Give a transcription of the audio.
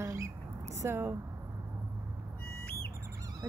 So I